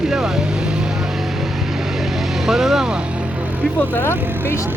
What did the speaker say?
Bile var. Paralı ama. Bir fotoğraf 5.